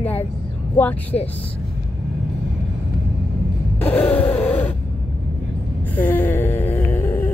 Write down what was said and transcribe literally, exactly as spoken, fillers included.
Watch this.